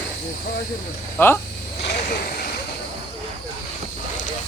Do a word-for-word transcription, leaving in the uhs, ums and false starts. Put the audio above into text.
हा.